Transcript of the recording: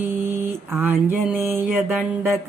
Anjaneya Dandaka.